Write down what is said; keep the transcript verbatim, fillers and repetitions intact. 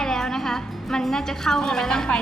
แล้วนะคะ มันน่าจะเข้ากันแล้ว ตั้งไฟ